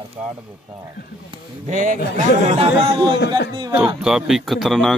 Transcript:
तो काफी खतरनाक।